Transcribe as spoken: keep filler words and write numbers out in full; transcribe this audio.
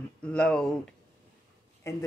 load. And the